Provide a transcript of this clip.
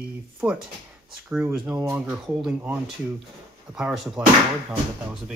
The foot screw is no longer holding onto the power supply board. Not that that was a big